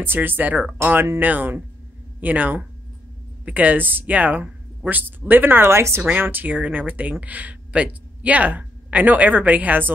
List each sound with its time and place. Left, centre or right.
0.0 s speech: right
6.0 s speech: right